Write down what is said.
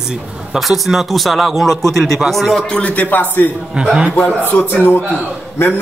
L ap soti nan twou sa la, gon lòt kote l te pase. Gon lòt twou li te pase. Li pral soti nan yon twou. Menm.